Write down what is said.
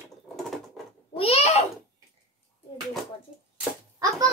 오예! 이거 누구 거지? 아빠.